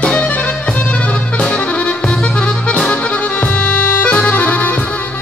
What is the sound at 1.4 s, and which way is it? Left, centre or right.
Accordion, left.